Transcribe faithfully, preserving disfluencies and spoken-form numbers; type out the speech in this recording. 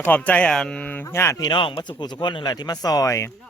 ขอบใจอันญาติพี่น้องบัดสุขุสุคนนั่นแหละที่มาซอย